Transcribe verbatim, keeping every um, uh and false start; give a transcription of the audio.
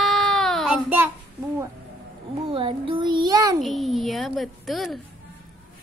Ada buah buah durian. Iya, betul.